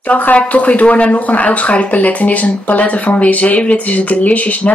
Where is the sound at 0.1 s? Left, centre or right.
Left.